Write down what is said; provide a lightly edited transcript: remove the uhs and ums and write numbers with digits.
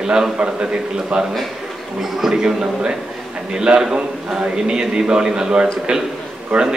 எல்லாரும் படத்தை தேட்டரில் பாருங்கள், உங்களுக்கு பிடிக்கும்னு நம்புகிறேன். அண்ட் எல்லாருக்கும் இனிய தீபாவளி நல்வாழ்த்துக்கள். குழந்தை.